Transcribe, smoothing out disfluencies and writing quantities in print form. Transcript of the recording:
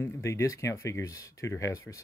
The discount figures Tudor has for